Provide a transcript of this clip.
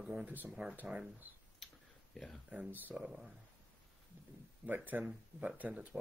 Going through some hard times. Yeah. And so, like about 10 to 12.